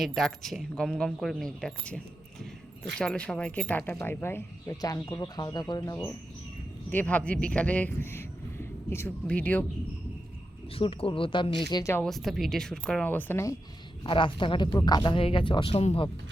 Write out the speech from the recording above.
মেঘ ডাকছে, গম গম করে মেঘ ডাকছে। তো চলো সবাইকে tata, bye bye. তো চান করবো, খাওয়া দাওয়া করে নেবো, দিয়ে ভাবছি বিকালে কিছু ভিডিও শ্যুট করবো। তা মেঘের যা অবস্থা, ভিডিও শ্যুট করার অবস্থা নেই। আর রাস্তাঘাটে পুরো কাদা হয়ে গেছে, অসম্ভব।